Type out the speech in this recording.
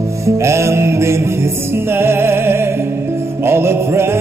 And in his name all oppression.